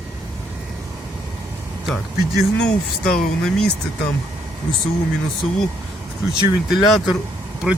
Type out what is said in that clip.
Так, підігнув, вставив на місце там плюсову, мінусову, включив вентилятор.